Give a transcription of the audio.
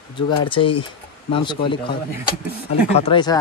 जुगाड चाहिँ माम्सको अलिक खत्रै छ।